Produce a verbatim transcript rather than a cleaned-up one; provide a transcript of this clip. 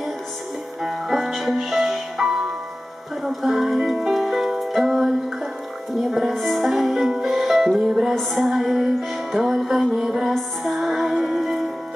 Если хочешь, поругай, только не бросай, не бросай, только не бросай.